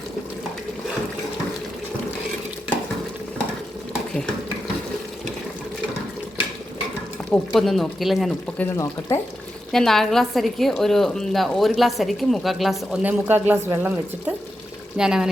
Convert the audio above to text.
Okay, അപ്പോൾ ഉപ്പൊന്നും നോക്കിയില്ല, ഞാൻ ഉപ്പൊക്കെ ഒന്ന് നോക്കട്ടെ. ഞാൻ 4 ഗ്ലാസ് അരിക്ക് ഒരു ഗ്ലാസ് അരിക്ക് മുക്കാൽ ഗ്ലാസ്, 1.75 ഗ്ലാസ് വെള്ളം വെച്ചിട്ട് ഞാനങ്ങനെ.